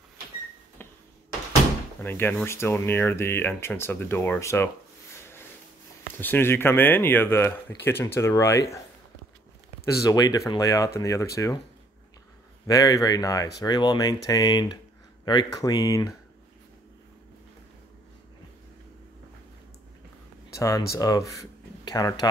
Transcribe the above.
And again, we're still near the entrance of the door. So as soon as you come in, you have the kitchen to the right. This is a way different layout than the other two. Very, very nice. Very well maintained. Very clean. Tons of countertops.